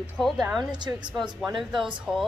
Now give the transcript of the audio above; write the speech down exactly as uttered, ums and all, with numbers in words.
Pull down to expose one of those holes.